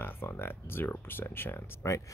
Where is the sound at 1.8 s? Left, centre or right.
Left.